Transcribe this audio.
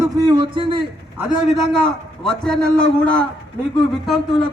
Fee వచ్చింది. అదే విధంగా వచ్చే నెలలో కూడా మీకు వితంతువులకు.